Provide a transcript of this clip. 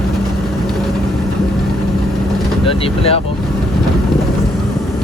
เดินจีบไปเลยครับผม